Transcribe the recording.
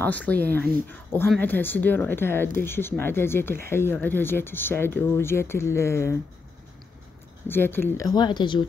أصلية يعني. وهم عندها سدر، وعندها شو اسمه، عندها زيت الحية، وعندها زيت السعد، وزيت هو عندها زيوت.